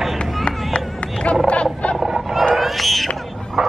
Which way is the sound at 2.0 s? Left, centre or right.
Centre.